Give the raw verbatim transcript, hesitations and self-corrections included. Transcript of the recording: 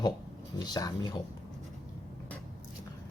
หก มี สาม มี หก